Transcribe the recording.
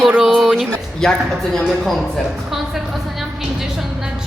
Kuruń. Jak oceniamy koncert? Koncert oceniam 50 na